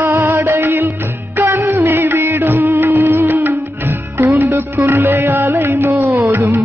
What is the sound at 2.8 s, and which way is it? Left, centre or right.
Music, right.